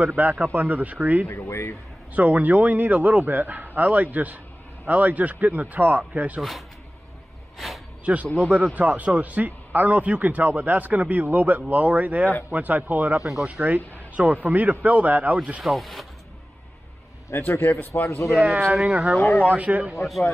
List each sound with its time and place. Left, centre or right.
0.0 s speech: right
1.2 s speech: left
2.1 s a man's voice: right
7.5 s a sound: centre
8.0 s a man's voice: right
15.6 s speech: centre
17.3 s a man's voice: left
18.0 s speech: left
18.5 s speech: right
18.8 s a man's voice: centre
19.1 s a man's voice: left
19.5 s a man's voice: right